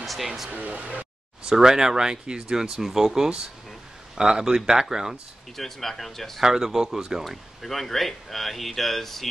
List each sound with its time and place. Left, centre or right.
0.0 s a sound: centre
0.5 s speech: right
1.4 s speech: centre
5.6 s speech: centre
6.4 s speech: centre
7.2 s speech: centre